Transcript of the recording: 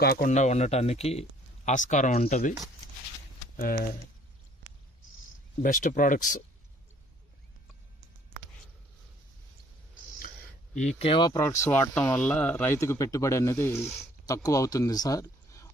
కాకుండా ఉండటానికి ఆస్కారం ఉంటుంది. బెస్ట్ ప్రోడక్ట్స్ ఈ కేవా ప్రోడక్ట్స్ వాడటం వల్ల రైతుకు పెట్టుబడి అనేది తక్కువ అవుతుంది సార్.